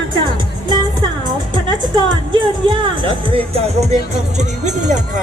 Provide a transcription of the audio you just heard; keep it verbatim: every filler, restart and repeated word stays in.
จากนางสาวพนัชกรยืนยาก นักเรียนจากโรงเรียนคำชะนีวิทยาคาร